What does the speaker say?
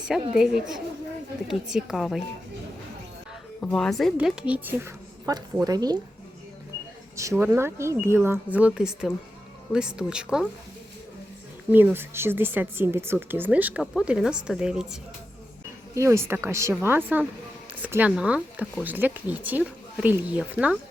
59. Такий цікавий. Вази для квітів фарфорові, чорна і біла, з золотистим листочком. Мінус 67% знижка по 99. І ось така ще ваза скляна, також для квітів, рельєфна.